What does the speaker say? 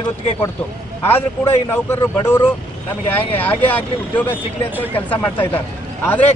ಗುತ್ತಿಗೆ ಕೊಡ್ತು. ಆದ್ರೂ ಕೂಡ ಈ ನೌಕರರು ಬಡವರು, ನಮಗೆ ಹಾಗೆ ಆಗಲಿ ಉದ್ಯೋಗ ಸಿಗಲಿ ಅಂತ ಕೆಲಸ ಮಾಡ್ತಾ ಇದ್ದಾರೆ. ಆದರೆ.